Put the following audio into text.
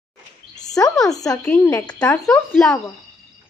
Some are sucking nectar from flower.